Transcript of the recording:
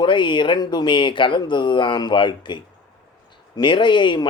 குறை இரண்டுமே கலந்ததுதான் வாழ்க்கை. நிறையை.